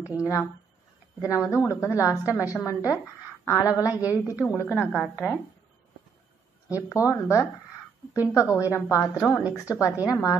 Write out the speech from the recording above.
ஓகேங்களா? இதை நான் வந்து உங்களுக்கு வந்து லாஸ்ட்டாக மெஷர்மெண்ட்டு அளவெல்லாம் எழுதிட்டு உங்களுக்கு நான் காட்டுறேன். இப்போது நம்ம பின்பக்க உயரம் பார்த்துட்டோம். நெக்ஸ்ட்டு பார்த்தீங்கன்னா.